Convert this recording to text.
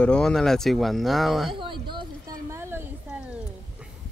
Llorona, la Ciguanaba. Hay dos, está el malo y está el...